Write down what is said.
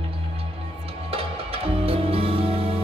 (no speech)